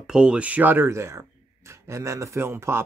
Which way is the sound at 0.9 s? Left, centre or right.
Right.